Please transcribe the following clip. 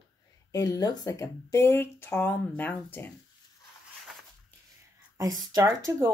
It looks like a big, tall mountain. I start to go